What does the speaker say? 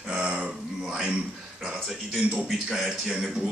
აი იმ რაღაცა იდენტობით გაერთიანებულ.